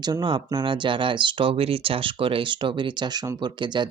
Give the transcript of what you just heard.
জন্য আপনারা যারা স্ট্রবেরি চাষ করে, স্ট্রবেরি চাষ সম্পর্কে যা।